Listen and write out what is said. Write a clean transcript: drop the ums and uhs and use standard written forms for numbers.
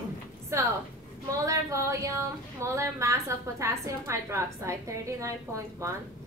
So, molar volume, molar mass of potassium hydroxide, 39.1.